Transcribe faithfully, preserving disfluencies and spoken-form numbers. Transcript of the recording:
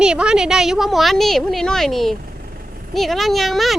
นี่บ่ทันได้ได้อยู่พ่อหมอนนี่ผู้น้อยๆนี่ นี่กำลังย่างมา